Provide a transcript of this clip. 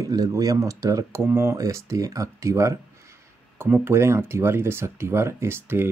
Les voy a mostrar cómo activar, cómo pueden activar y desactivar.